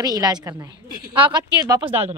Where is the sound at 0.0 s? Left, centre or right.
Centre.